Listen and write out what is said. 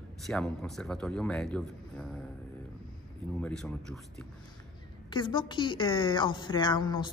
Siamo un conservatorio medio, i numeri sono giusti. Che sbocchi offre a uno